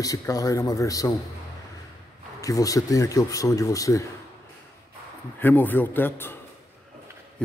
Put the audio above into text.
Esse carro é uma versão que você tem aqui a opção de você remover o teto.